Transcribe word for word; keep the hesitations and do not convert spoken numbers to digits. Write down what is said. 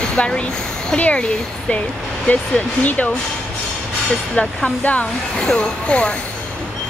It's very clearly say this needle just come down to four.